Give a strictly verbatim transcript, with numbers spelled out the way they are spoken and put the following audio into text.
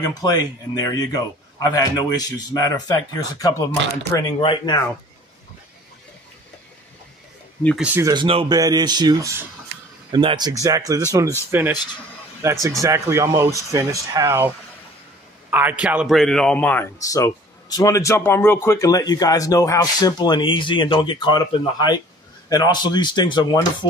And play, and there you go. I've had no issues. As a matter of fact, here's a couple of mine printing right now. You can see there's no bed issues. And that's exactly, this one is finished. That's exactly almost finished how I calibrated all mine. So just want to jump on real quick and let you guys know how simple and easy, and don't get caught up in the hype. And also, these things are wonderful.